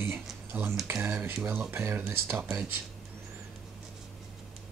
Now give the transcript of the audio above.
Along the curve, if you will, up here at this top edge.